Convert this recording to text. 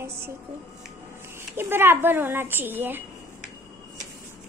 ऐसे को ये बराबर होना चाहिए।